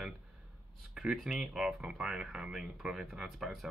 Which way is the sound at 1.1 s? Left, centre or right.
Centre.